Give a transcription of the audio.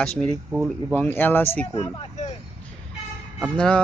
কাশ্মীরি কুল এবং এলাচি কুল। আপনারা।